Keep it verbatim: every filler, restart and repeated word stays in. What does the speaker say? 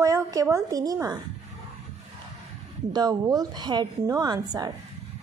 বয়স কেৱল তিনি মাহ। The wolf had no answer.